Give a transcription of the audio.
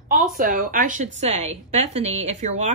Also, I should say, Bethany, if you're watching,